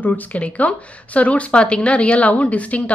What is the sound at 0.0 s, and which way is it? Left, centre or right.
Speech, left.